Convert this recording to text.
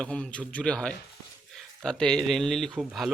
এরকম ঝুরঝুরে হয়, তাতে রেন লিলি খুব ভালো।